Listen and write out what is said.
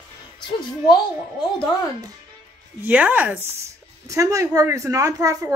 This one's well done. Yes. Template Forward is a nonprofit.